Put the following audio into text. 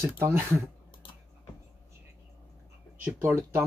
C'est le temps. J'ai pas le temps.